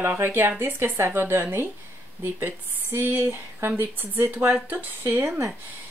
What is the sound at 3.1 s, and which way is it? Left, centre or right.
A woman's voice, right.